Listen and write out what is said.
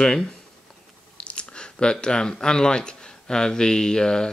Zoom. But unlike the